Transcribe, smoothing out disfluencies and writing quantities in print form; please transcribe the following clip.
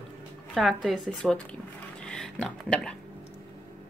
Tak, to jesteś słodki. No, dobra.